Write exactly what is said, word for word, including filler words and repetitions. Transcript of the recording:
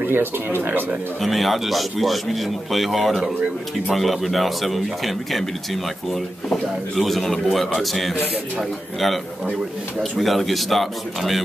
Did you guys change in that respect? I mean, I just we just we just play harder. Keep bringing it up. We're down seven. We can't we can't beat a team like Florida, losing on the board by ten. We gotta we gotta get stops. I mean.